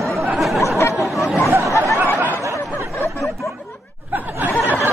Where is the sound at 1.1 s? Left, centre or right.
Centre.